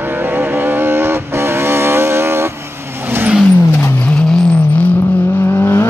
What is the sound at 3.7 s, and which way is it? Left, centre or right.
Vehicle, left.